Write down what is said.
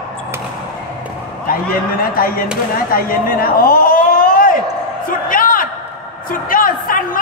ใจเย็นด้วยนะใจเย็นด้วยนะใจเย็นด้วยนะโอ้ยสุดยอด สุดยอดสั้นมาก